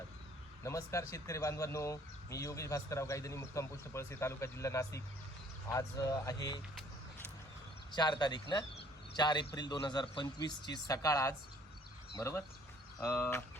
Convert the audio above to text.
नमस्कार शेतकरी बांधवांनो, मी योगेश भास्करराव गायधनी, मुक्काम पोस्ट पळसे, तालुका जिल्हा नाशिक. आज आहे 4 तारीख ना, 4 एप्रिल 2025ची सकाळ आज, बरोबर.